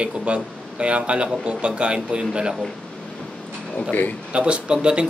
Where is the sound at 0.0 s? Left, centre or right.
Right.